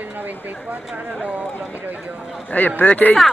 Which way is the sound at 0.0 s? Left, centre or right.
Right.